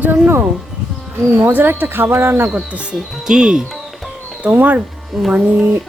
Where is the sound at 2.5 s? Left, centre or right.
Right.